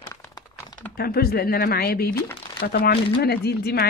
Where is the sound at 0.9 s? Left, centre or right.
Left.